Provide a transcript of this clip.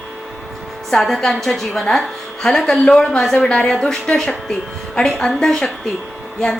साधकांच्या जीवनात हलकल्लोळ माजविणाऱ्या दुष्ट शक्ती आणि अंधशक्ती.